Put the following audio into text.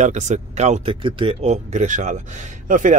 Încearcă să caute câte o greșeală. În fine,